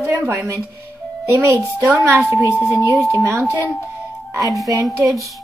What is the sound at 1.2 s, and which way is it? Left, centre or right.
Speech, right.